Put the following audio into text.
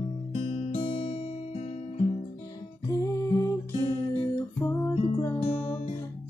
Thank you for the glow.